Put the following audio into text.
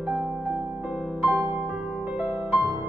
(no speech)